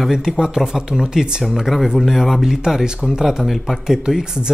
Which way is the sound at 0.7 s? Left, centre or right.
Centre.